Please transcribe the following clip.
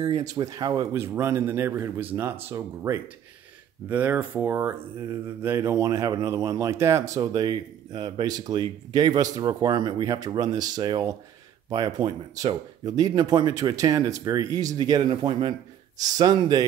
Experience with how it was run in the neighborhood was not so great. Therefore, they don't want to have another one like that. So they basically gave us the requirement we have to run this sale by appointment. So you'll need an appointment to attend. It's very easy to get an appointment. Sunday.